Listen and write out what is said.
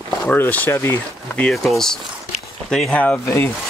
Or the Chevy vehicles, they have a